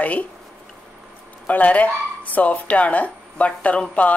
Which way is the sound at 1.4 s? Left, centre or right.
Left.